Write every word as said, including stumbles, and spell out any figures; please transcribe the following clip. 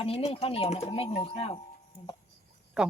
อันนี้นึ่งข้าวเหนียวนะคะ ไม่หุงข้าว กล่อง